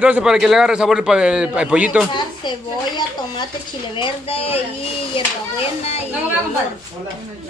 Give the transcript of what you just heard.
Entonces, para que le agarre sabor el pollito. Cebolla, tomate, chile verde y hierbabuena y olor.